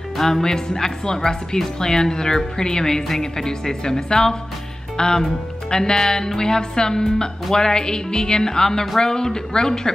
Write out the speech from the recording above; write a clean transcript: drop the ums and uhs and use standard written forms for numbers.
We have some excellent recipes planned that are pretty amazing, if I do say so myself. And then we have some What I Ate Vegan on the road trip.